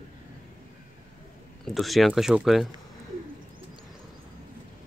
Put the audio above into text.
दूसरी आंख का शौक करें।